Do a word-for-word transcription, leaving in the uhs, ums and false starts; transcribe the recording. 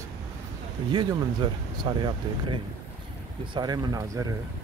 तो ये जो मंज़र सारे आप देख रहे हैं, ये सारे मनाज़र।